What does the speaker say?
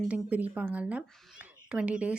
பிரிப்பாங்கள்ல, 20 days.